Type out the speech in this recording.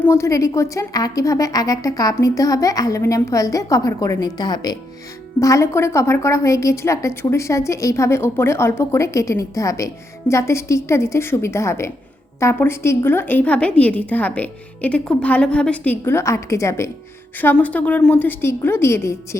মধ্যে রেডি করছেন একইভাবে এক একটা কাপ নিতে হবে, অ্যালুমিনিয়াম ফয়েল দিয়ে কভার করে নিতে হবে। ভালো করে কভার করা হয়ে গিয়েছিল, একটা ছুরির সাহায্যে এইভাবে ওপরে অল্প করে কেটে নিতে হবে যাতে স্টিকটা দিতে সুবিধা হবে। তারপরে স্টিকগুলো এইভাবে দিয়ে দিতে হবে, এতে খুব ভালোভাবে স্টিকগুলো আটকে যাবে। সমস্তগুলোর মধ্যে স্টিকগুলো দিয়ে দিচ্ছি।